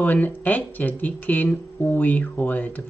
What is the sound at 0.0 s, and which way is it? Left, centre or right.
Speech, left.